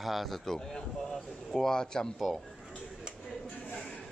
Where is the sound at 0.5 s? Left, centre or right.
Centre.